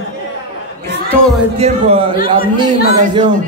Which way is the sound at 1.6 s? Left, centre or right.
Centre.